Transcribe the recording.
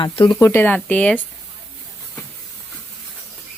तू कुठे जातेस?